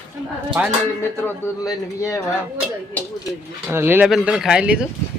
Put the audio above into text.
Finally મિત્રો, દૂધ લઈને વી આવ્યા. અને લીલાબેન, તમે ખાઈ લીધું?